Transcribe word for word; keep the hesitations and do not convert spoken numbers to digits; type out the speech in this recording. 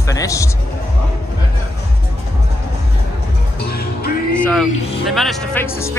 Finished. So they managed to fix the speed.